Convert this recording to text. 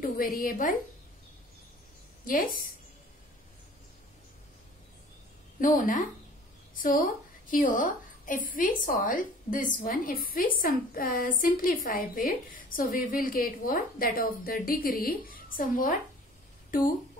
Two variable? Yes? No, na? So here if we solve this one, if we simplify it, so we will get what? That of the degree somewhat 2.